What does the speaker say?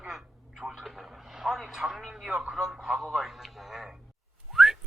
게 좋을 텐데. 아니, 장민기가 그런 과거가 있는데.